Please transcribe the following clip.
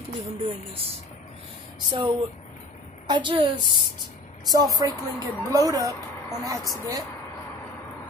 Believe I'm doing this. So, I just saw Franklin get blowed up on accident.